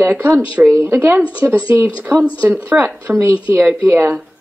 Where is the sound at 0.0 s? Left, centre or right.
Right.